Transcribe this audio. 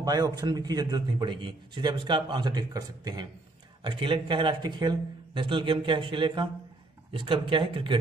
By option भी की जरूरत नहीं पड़ेगी, सीधे आप इसका आंसर टिक कर सकते हैं। ऑस्ट्रेलिया का क्या है राष्ट्रीय खेल, नेशनल गेम क्या है ऑस्ट्रेलिया का, इसका भी क्या है, क्रिकेट।